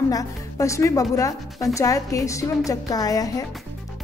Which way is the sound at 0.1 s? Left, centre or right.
Centre.